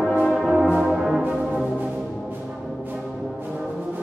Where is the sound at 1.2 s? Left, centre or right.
Right.